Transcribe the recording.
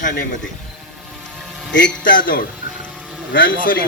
ठाण्यामध्ये एकता दौड, run for.